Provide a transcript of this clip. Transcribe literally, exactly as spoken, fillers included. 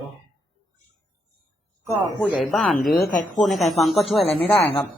ก็ผู้ใหญ่บ้านหรือใครพูดให้ใครฟังก็ช่วยอะไรไม่ได้ครับ